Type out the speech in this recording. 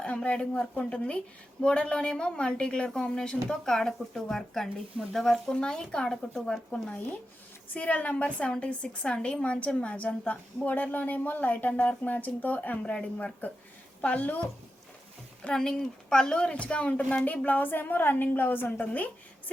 Embroidering work ఉంటుంది. బోర్డర్లోనేమో multi colour కాంబినేషన్తో కాడకుట్టు work అండి. ముద్ద వర్క్ ఉన్నాయి, కాడకుట్టు వర్క్ ఉన్నాయి. సీరియల్ నెంబర్ 76 అండి. మంచి magenta. బోర్డర్లోనేమో light and dark మ్యాచింగ్తో embroidering work. పళ్ళు రన్నింగ్ పళ్ళు రిచ్గా ఉంటుందండి. బ్లౌజ్ ఏమో రన్నింగ్ బ్లౌజ్ ఉంటుంది.